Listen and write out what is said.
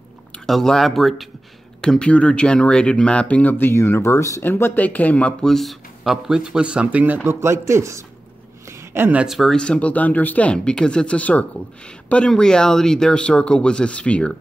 elaborate computer-generated mapping of the universe, and what they came up with was something that looked like this. And that's very simple to understand because it's a circle. But in reality, their circle was a sphere.